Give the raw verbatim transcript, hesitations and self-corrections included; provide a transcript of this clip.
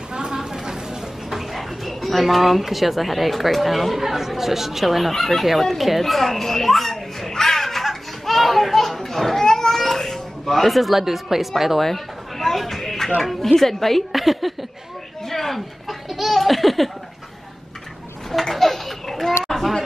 My mom, because she has a headache right now, just chilling up for here with the kids. This is Laddu's place, by the way. He said bye.